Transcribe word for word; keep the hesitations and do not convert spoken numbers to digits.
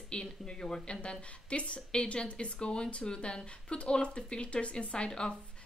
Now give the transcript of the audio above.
In New York. And then this agent is going to then put all of the filters inside of.